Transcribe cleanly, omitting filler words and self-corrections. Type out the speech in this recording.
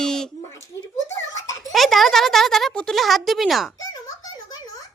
মাটির পুতুল আমার। এই দাঁড়া দাঁড়া দাঁড়া দাঁড়া, পুতুলে হাত দিবি না। কেন মা, কেন কেন?